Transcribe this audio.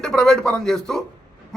Private పరం చేస్తూ.